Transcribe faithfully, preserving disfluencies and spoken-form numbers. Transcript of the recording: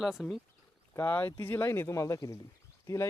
असं मी काय ती जी लाईन आहे तुम्हाला दाखवलेली ती लाईन.